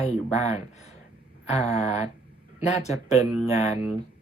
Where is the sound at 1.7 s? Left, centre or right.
Left.